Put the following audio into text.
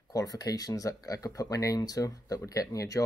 qualifications that I could put my name to that would get me a job.